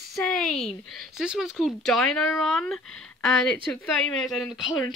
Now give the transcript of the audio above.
Insane. So this one's called Dino Run, and it took 30 minutes, and then the colouring.